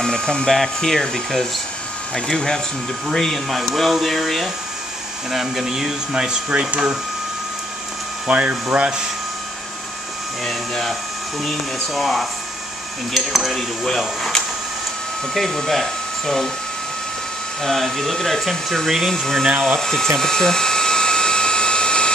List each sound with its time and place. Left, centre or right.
0.0 s speech: centre
0.5 s speech: centre
8.3 s speech: right
10.4 s speech: centre
17.6 s speech: centre
20.2 s drill: centre